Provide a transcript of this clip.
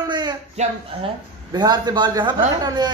हैं? क्या है? बिहार से बाल यहाँ पर कटाने आए।